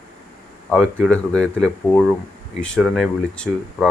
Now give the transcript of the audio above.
ആ വ്യക്തിയുടെ ഹൃദയത്തിൽ എപ്പോഴും ഈശ്വരനെ വിളിച്ച്.